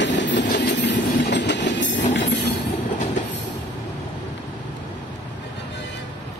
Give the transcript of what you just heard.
(no speech)